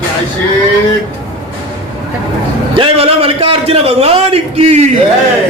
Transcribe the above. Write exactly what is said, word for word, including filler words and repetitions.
జై బలో మల్లికార్జున భగవానికి.